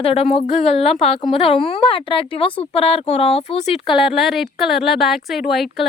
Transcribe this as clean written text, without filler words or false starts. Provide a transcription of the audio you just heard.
அதோட மொக்குகள்லாம் பார்க்கும்போது ரொம்ப அட்ராக்டிவாக சூப்பராக இருக்கும். ஒரு ஆப்போசிட் கலரில், ரெட் கலரில், back side white colour.